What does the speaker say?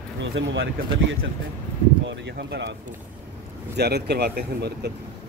रोज़े मुबारक के अंदर लिए चलते हैं और यहाँ पर आपको ज़ियारत करवाते हैं मरकद।